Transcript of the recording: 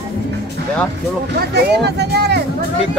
¿Verdad? Pues seguimos, señores.